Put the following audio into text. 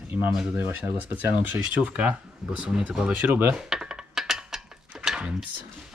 I mamy tutaj właśnie taką specjalną przejściówkę, bo są nietypowe śruby. Więc